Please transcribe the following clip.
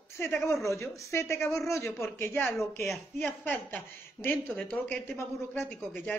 Se te acabó el rollo, se te acabó el rollo, porque ya lo que hacía falta dentro de todo lo que es el tema burocrático, que ya